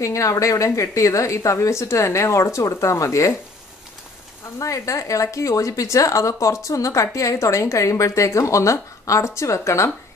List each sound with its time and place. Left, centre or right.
0.0 s a woman's voice: left
4.6 s a woman's voice: left